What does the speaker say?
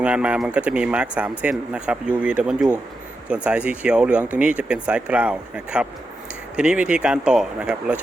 งานมามันก็จะมี mark 3เส้นนะครับ U V W ส่วนสายสีเขียวเหลืองตรงนี้จะเป็นสาย ground นะครับ ทีนี้วิธีการต่อนะครับเรา